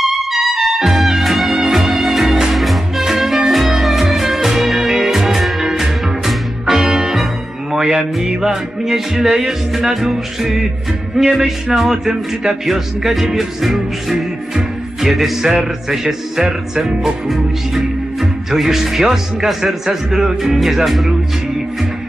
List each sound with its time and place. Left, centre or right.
0.3 s music: centre